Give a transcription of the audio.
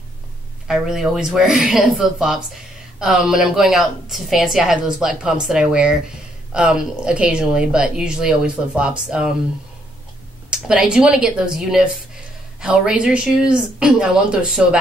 I really always wear flip-flops. When I'm going out to fancy, I have those black pumps that I wear occasionally, but usually always flip-flops. But I do want to get those Unif Hellraiser shoes. I want those so bad.